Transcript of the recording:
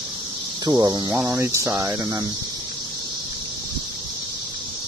Two of them, one on each side, and then.